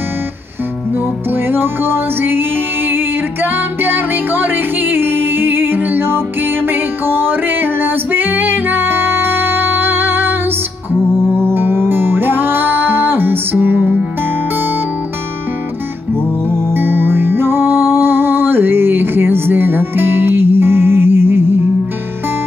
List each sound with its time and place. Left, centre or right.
1.3 s music: right
3.4 s music: right
11.3 s music: right
16.4 s music: right